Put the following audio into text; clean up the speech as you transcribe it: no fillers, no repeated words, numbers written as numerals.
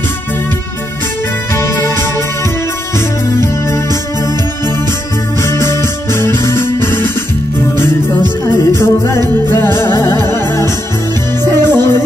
오늘도 살고 간다. 세월.